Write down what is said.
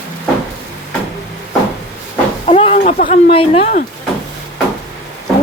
Ala, ang apakan Myla.